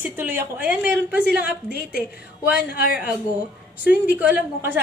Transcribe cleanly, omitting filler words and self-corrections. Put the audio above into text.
Tuloy ako. Ayan, meron pa silang update eh. 1 hour ago. So, hindi ko alam kung kasama.